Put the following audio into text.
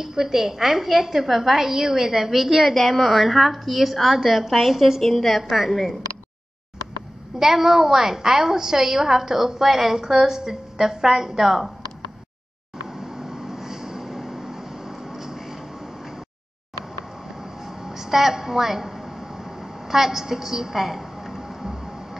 Puteh. I'm here to provide you with a video demo on how to use all the appliances in the apartment. Demo 1. I will show you how to open and close the front door. Step 1. Touch the keypad.